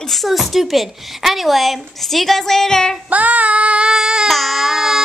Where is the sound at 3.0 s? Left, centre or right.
Right.